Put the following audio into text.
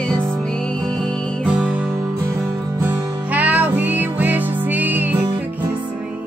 Kiss me. How he wishes he could kiss me.